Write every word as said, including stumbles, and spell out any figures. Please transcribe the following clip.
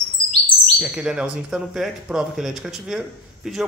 Que é aquele anelzinho que está no pé, que prova que ele é de cativeiro. Pediu.